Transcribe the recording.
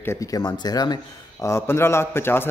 KPK Mansehra में। 15,50,000।